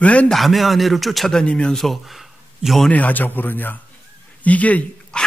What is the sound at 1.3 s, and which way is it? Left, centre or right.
Speech, centre.